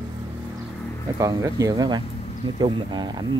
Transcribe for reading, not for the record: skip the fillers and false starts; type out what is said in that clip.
Nó còn rất nhiều các bạn. Nói chung là ảnh.